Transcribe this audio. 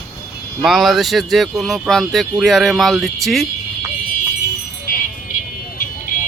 বাংলাদেশের যে কোনো প্রান্তে কুরিয়ারে মাল দিচ্ছি।